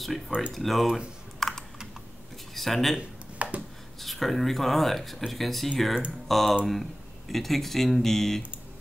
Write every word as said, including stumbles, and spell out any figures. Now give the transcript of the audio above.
Wait for it to load. Okay, send it. Subscribe to Recon Alex. As you can see here, um, it takes in the